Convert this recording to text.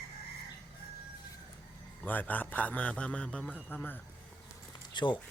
ไหว้พระพระมาพระมาพระมาพระมา โชค